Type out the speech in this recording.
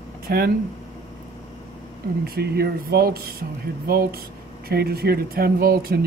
10. You can see here is volts, so hit volts, changes here to 10 volts, and